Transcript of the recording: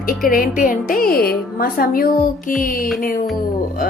ఇక్కడ ఏంటి అంటే మా సమయుకి నేను